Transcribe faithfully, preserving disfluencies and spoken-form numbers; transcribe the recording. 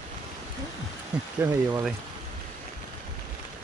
Come here, Wally.